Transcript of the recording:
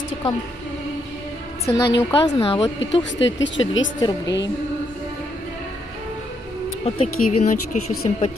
Цена не указана, а вот петух стоит 1200 рублей. Вот такие веночки еще симпатичные.